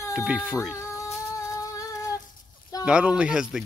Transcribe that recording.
to be free. Not only has the